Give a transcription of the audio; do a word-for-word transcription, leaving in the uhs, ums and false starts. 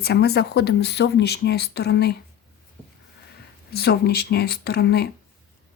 Ми заходимо з зовнішньої сторони, з зовнішньої сторони.